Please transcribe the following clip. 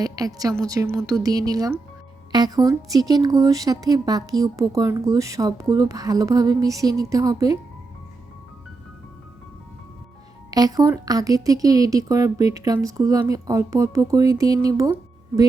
1 চামচের মতো দিয়ে নিলাম। এখন চিকেনগুলোর সাথে বাকি উপকরণগুলো সবগুলো ভালোভাবে মিশিয়ে নিতে হবে। এখন আগে থেকে রেডি করা ব্রেড ক্রামসগুলো আমি অল্প অল্প করে দিয়ে নিব। ব্রেড।